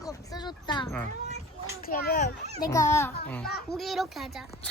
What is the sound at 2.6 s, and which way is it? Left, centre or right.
A child's voice, centre.